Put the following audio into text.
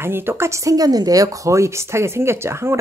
아니, 똑같이 생겼는데요. 거의 비슷하게 생겼죠.